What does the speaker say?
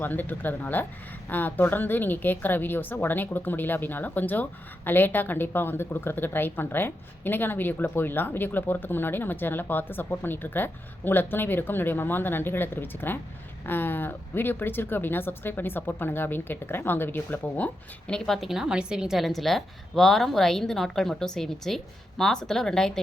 வந்துட்டுருக்கிறதுனால தொடர்ந்து நீங்கள் கேட்குற வீடியோஸை உடனே கொடுக்க முடியல அப்படின்னாலும் கொஞ்சம் லேட்டாக கண்டிப்பாக வந்து கொடுக்குறதுக்கு ட்ரை பண்ணுறேன். இன்றைக்கான வீடியோக்குள்ளே போயிடலாம். வீடியோக்குள்ளே போகிறதுக்கு முன்னாடி நம்ம சேனலை பார்த்து சப்போர்ட் பண்ணிட்டு இருக்கிற உங்களை அத்துணை பேருக்கும் என்னுடைய மனமார்ந்த நன்றிகளை தெரிவிச்சுக்கிறேன். வீடியோ பிடிச்சிருக்கு அப்படின்னா சப்ஸ்கிரைப் பண்ணி சப்போர்ட் பண்ணுங்கள் அப்படின்னு கேட்டுக்கிறேன். வாங்க வீடியோக்குள்ளே போவோம். இன்றைக்கி பார்த்தீங்கன்னா மணி சேவிங் சேலஞ்சில் வாரம் ஒரு 5 நாட்கள் மட்டும் சேமித்து மாதத்தில் 2500.